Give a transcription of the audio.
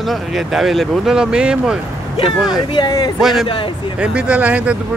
No, que a ver, le pregunto lo mismo. Ya, olvida eso, bueno, ya no te va a decir invita a la gente a tu